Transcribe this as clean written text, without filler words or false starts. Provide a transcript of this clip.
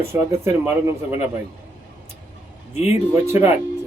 સ્વાગત છે. મારું નામ છે વનાભાઈ. વીર વછરાજ.